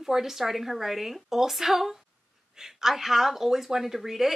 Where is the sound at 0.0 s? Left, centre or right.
Centre.